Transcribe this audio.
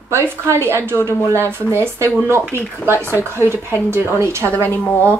Both Kylie and Jordan will learn from this. They will not be like so codependent on each other anymore.